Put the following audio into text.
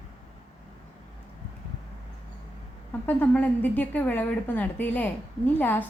അപ്പം നമ്മൾ എന്തിന്റെയൊക്കെ വിളവെടുപ്പ് നടത്തിയില്ലേ? ഇനി ലാസ്റ്റ്.